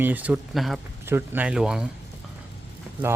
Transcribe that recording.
มีชุดนะครับ ชุดนายหลวง ร.